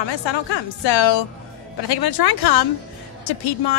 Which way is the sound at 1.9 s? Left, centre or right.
Left.